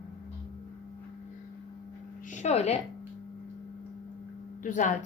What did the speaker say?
Şöyle düzeltiyorum.